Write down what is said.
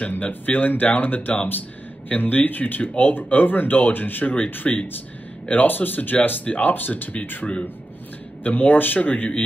That feeling down in the dumps can lead you to overindulge in sugary treats, it also suggests the opposite to be true. The more sugar you